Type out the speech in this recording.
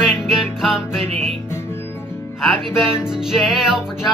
In good company. Have you been to jail for